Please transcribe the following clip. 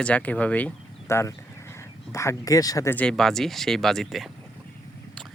যাক এভাবেই তার ভাগ্যের সাথে যে বাজি, সেই বাজিতে।